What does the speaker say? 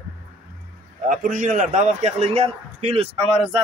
Prujinalar добавка qilingan, плюс amortizator.